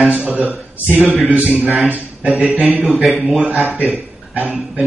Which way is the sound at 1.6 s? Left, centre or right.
Centre.